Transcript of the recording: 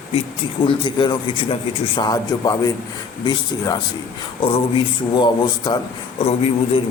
পিতৃকুল থেকেও কিছু না কিছু সাহায্য পাবেন বৃশ্চিক রাশি। রবির শুভ অবস্থান, রবি বুধের।